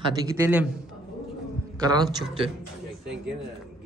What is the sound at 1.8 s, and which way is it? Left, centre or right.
Speech, centre.